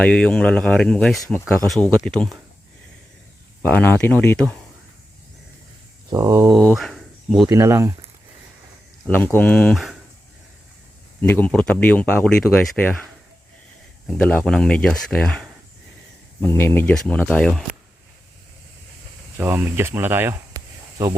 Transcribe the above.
Tayo yung lalakarin mo guys, magkakasugat itong paa natin oh dito. So buti na lang, alam kong hindi komportable yung paa ko dito guys, kaya nagdala ako ng medyas, kaya magme-medyas muna tayo. So medyas muna tayo. So.